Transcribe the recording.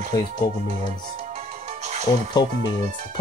Plays Pokemans. Oh, the Pokemans.